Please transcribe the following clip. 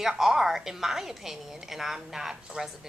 There are, in my opinion, and I'm not a resident.